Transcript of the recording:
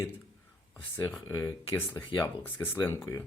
Ось цих кислих яблук з кислинкою.